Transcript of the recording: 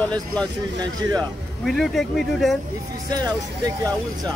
Tallest plateau in Nigeria. Will you take me to there? If you said I should take you, I will, sir.